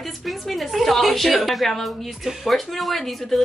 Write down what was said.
This brings me nostalgia. My grandma used to force me to wear these with the